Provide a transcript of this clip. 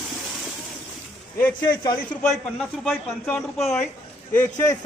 140 रुपये, 50 रुपये, 55 रुपये, 100.